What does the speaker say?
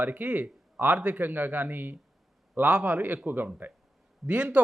వారికి ఆర్థికంగా కానీ లాభాలు ఎక్కువగా ఉంటాయి. దీంతో.